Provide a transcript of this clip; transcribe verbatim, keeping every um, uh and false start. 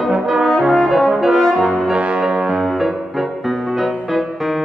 (no speech)